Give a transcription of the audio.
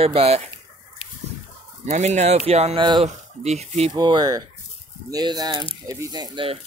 But let me know if y'all know these people or knew them, if you think they're